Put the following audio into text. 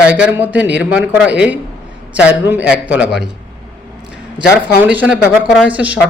জায়গার মধ্যে নির্মাণ করা এই 4 রুম একতলা বাড়ি, যার ফাউন্ডেশনে ব্যবহার করা হয়েছে শর্ট।